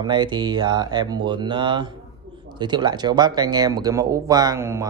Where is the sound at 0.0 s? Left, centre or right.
Centre.